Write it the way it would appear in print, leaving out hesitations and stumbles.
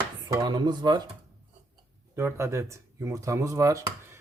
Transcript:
soğanımız var. 4 adet yumurtamız var.